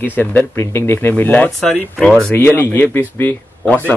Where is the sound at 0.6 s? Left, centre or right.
Left.